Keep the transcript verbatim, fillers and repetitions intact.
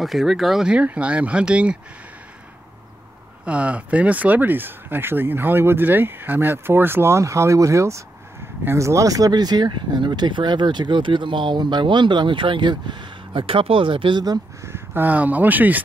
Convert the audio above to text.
Okay, Rick Garland here, and I am hunting uh, famous celebrities, actually, in Hollywood today. I'm at Forest Lawn, Hollywood Hills, and there's a lot of celebrities here, and it would take forever to go through them all one by one, but I'm gonna try and get a couple as I visit them. Um, I wanna show you